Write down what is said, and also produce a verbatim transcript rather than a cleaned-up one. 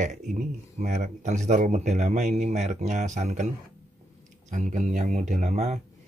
Ini merek transistor model lama, ini mereknya Sanken. Sanken yang model lama.